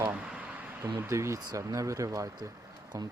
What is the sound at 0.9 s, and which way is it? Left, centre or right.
Speech, right.